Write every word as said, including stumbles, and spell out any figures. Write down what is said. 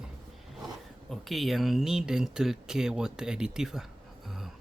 Okey, yang ni dental care water additive lah. Uh,